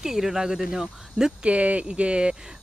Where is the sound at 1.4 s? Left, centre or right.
Right.